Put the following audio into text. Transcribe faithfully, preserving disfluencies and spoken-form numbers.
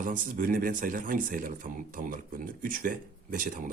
Kalansız bölünebilen sayılar hangi sayılarla tam, tam olarak bölünür? üç ve beşe tam olarak.